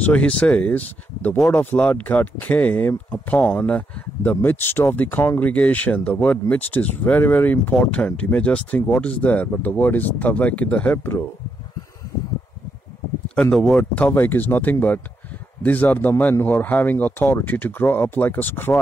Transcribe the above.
So he says, the word of Lord God came upon the midst of the congregation. The word midst is very, very important. You may just think, what is there? But the word is tavek in the Hebrew. And the word tavek is nothing but these are the men who are having authority to grow up like a scribe.